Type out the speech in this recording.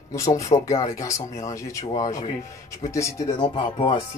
Nous sommes flop gars, les gars sont mélangés, tu vois. Je peux te citer des noms par rapport à si.